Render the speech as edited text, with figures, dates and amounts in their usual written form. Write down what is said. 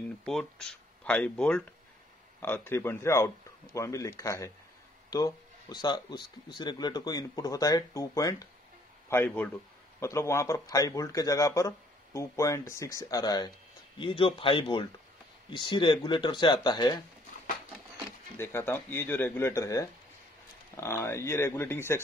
Input 5 volt और 3.3 out वहां भी लिखा है। तो उस रेगुलेटर को इनपुट होता है 2.5 वोल्ट, मतलब वहां पर 5 वोल्ट के जगह पर 2.6 आ रहा है। ये जो 5 वोल्ट इसी रेगुलेटर से आता है, दिखाता हूँ। ये जो रेगुलेटर है, ये रेगुलेटिंग।